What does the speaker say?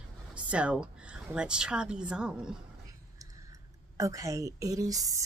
So let's try these on. Okay, it is